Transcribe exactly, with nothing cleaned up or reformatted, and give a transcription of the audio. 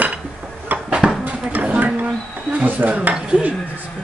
I wonder if I can find one. What's that?